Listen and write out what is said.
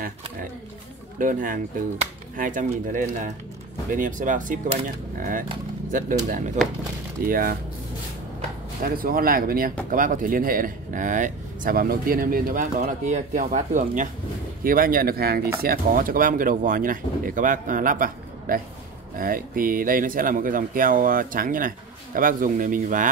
Đấy. Đơn hàng từ 200.000 trở lên là bên em sẽ bao ship các bác nhé. Đấy. Rất đơn giản vậy thôi. Thì các cái số hotline của bên em các bác có thể liên hệ này. Đấy. Sản phẩm đầu tiên em lên cho bác đó là cái keo vá tường nhá. Khi các bác nhận được hàng thì sẽ có cho các bác một cái đầu vòi như này để các bác lắp vào. Đây. Đấy, thì đây nó sẽ là một cái dòng keo trắng như này. Các bác dùng để mình vá.